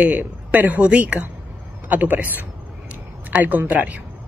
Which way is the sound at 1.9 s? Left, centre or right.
Right.